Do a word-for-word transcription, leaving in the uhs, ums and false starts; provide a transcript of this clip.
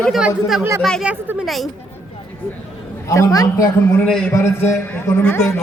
তোমার জুতাগুলো বাইরে আছে, তুমি নাই। আমার নামটা এখন মনে নেই। এবারে যে ইকোনমিতে।